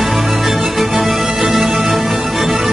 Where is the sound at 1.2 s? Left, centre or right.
Right.